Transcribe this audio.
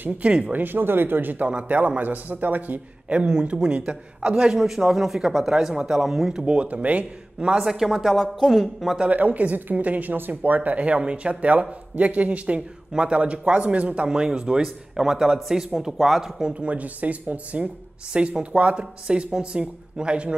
Incrível. A gente não tem o leitor digital na tela, mas essa tela aqui é muito bonita. A do Redmi Note 9 não fica para trás, é uma tela muito boa também, mas aqui é uma tela comum, uma tela é um quesito que muita gente não se importa, é realmente a tela. E aqui a gente tem uma tela de quase o mesmo tamanho os dois, é uma tela de 6.4 contra uma de 6.5, 6.4, 6.5 no Redmi.